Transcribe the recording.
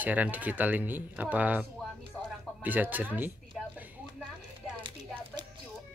Siaran digital ini apa bisa jernih?